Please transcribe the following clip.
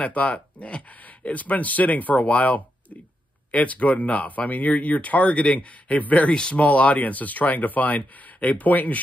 I thought, it's been sitting for a while. It's good enough. I mean, you're targeting a very small audience that's trying to find a point and